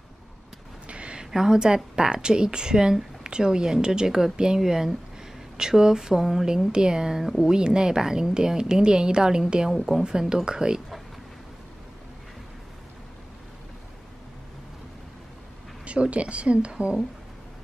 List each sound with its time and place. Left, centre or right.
0.8 s a sound: right
1.3 s a woman's voice: centre
15.8 s speech: right